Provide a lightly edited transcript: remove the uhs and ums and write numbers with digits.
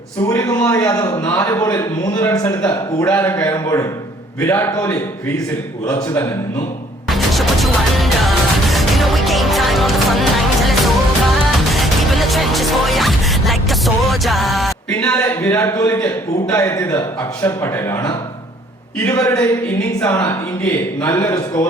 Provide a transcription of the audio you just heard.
Suryakumar Yadav 4 ബോളിൽ 3 runs എടുത്ത് കൂടാരം കയറുമ്പോഴും വിരാട് കോഹ്ലി ക്രീസിൽ ഉറച്ചു തന്നെ നിന്നു. She'll put you under. You know we game time on the front line till it's over. Deep in the trenches for ya, like a soldier. പിന്നാലെ വിരാട് കോഹ്ലിക്ക് കൂട്ടായെത്തിയത് അക്ഷർ പട്ടേലാണ്. ഇരുവരുടെയും innings ആണ് ഇന്ത്യയെ നല്ലൊരു സ്കോർ.